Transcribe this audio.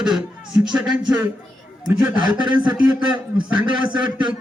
शिक्षकांचे म्हणजे गावकऱ्यांसाठी एक सांगावं असं वाटतं.